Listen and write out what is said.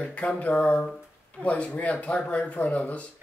Come to our place. We had a typewriter in front of us.